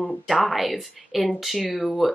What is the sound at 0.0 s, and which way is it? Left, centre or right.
Speech, centre.